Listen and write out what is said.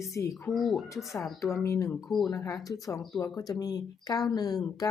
4 คู่ ชุด 3 ตัวมี 1 คู่นะคะ ชุด 2 ตัวก็จะมี 91